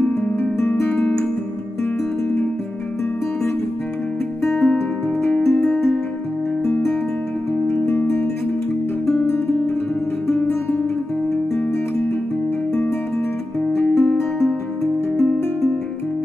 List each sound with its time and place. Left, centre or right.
0.0 s music: left
4.4 s music: centre
5.3 s music: left
6.6 s music: centre
7.7 s music: left
10.5 s guitar: left
13.9 s music: centre